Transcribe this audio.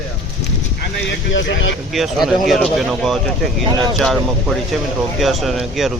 1111 રૂપિયાનો ભાવ છે. ગિરનાર 4 મગફળી છે મિત્રો, 1111.